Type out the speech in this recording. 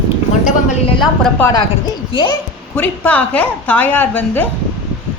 மண்டபங்களிலெல்லாம் புறப்பாடாகிறது. ஏன் குறிப்பாக தாயார் வந்து